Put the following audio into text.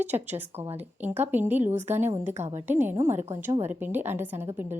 Check చేసుకోవాలి. ఇంకా పిండి లూజ్గానే ఉంది కాబట్టి నేను మరికొంచెం వరిపిండి అండ్ శనగపిండి.